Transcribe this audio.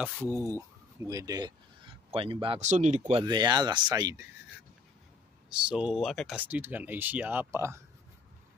Alafu uende kwa nyumba yako. So nilikuwa the other side. So aka ka street kanaishia hapa.